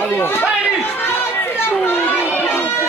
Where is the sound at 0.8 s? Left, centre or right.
Left.